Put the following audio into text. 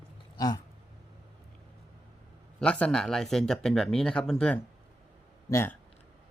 อ่ะ ลักษณะลายเซ็นจะเป็นแบบนี้นะครับเพื่อนๆ เนี่ย